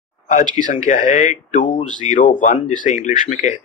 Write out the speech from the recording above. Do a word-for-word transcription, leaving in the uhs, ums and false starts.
आज की संख्या है to zero one, जिसे इंग्लिश में कहते